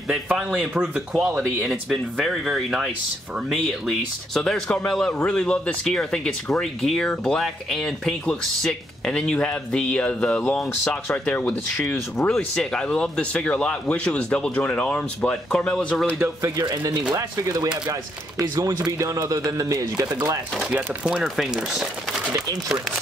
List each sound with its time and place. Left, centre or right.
0.3 s speech: centre
16.2 s speech: right
20.7 s speech: centre